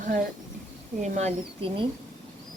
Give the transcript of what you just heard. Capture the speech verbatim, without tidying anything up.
মালিক তিনি।